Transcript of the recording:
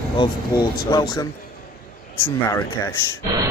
of Porto. Welcome to Marrakesh.